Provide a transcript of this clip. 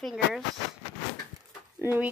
Fingers. And we